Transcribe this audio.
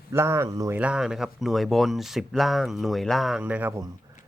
ล่างหน่วยล่างนะครับ หน่วยบน 10 ล่างหน่วยล่างนะครับผม